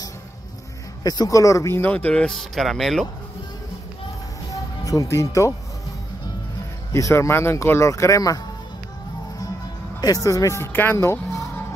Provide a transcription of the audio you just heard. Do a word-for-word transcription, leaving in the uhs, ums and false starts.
Es un color vino, interior es caramelo. Es un tinto. Y su hermano en color crema. Este es mexicano.